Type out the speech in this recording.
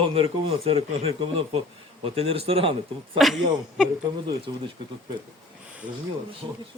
Вам не рекомендую, це рекомендую по готелі ресторану. Тому саме я вам не рекомендую цю водичку тут пити. Зрозуміло?